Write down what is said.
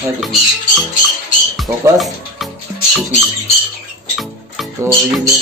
है कुछ नहीं, फोकस कुछ नहीं। तो ये।